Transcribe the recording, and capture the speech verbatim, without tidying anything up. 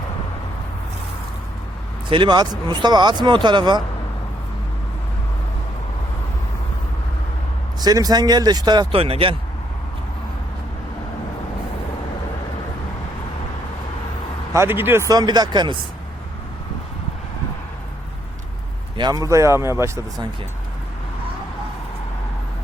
Selim at, Mustafa atma o tarafa. Selim sen gel de şu tarafta oyna gel. Hadi gidiyoruz, son bir dakikanız. Yağmur da yağmaya başladı sanki.